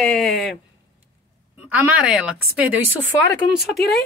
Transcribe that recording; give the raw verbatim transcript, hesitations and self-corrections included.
É, amarela, que se perdeu. Isso fora que eu não só tirei.